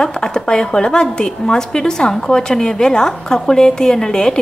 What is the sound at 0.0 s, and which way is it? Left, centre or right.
A woman's voice, centre.